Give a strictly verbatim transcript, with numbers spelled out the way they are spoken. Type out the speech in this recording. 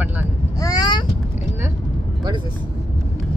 பண்ணலான்னு. என்ன? What is this?